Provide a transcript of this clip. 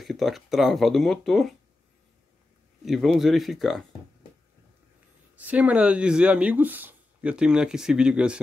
Que está travado o motor. E vamos verificar. Sem mais nada a dizer, amigos, queria terminar aqui esse vídeo agradecendo.